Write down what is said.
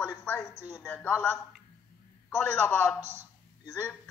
Qualify it in dollars, call it about, is it?